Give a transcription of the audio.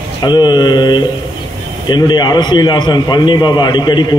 அது என்னுடைய அரசியலாசன் பழனி பாபா அடிக்கடி.